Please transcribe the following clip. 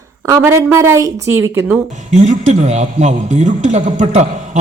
അമരന്മാരായി ജീവിക്കുന്നു. ഇരുട്ടിനൊരാത്മാവുണ്ട്. ഇരുട്ടിലകപ്പെട്ട.